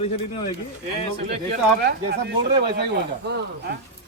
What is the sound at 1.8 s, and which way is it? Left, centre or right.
Speech, right.